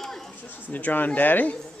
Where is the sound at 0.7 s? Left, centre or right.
Left.